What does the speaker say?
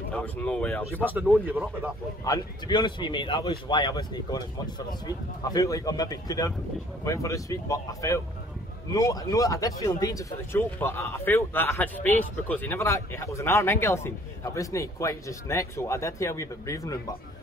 There was no way I was. You must have known you were up at that point. And to be honest with you, mate, that was why I wasn't going as much for the sweep. I felt like I maybe could have went for the sweep, but I felt no, I did feel in danger for the choke, but I felt that I had space because he never, it was an arm in guillotine. I wasn't quite just neck, so I did have a wee bit of breathing room, but.